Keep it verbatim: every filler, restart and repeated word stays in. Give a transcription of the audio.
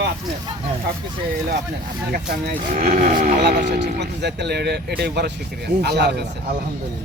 আপনার সব কিছু এলো আপনার আপনার কাছে আমি আইছি। আল্লাহ ভরসা ঠিক মতন যাইতে হলে এটা- এটাই বড় শুকরিয়া আল্লাহর কাছে। আলহামদুলিল্লাহ।